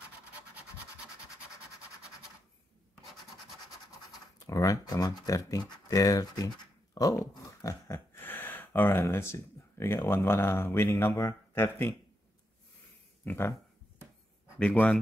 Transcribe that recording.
All right, come on, 30, 30. Oh, all right, let's see. We got one winning number, 30. Okay, big one.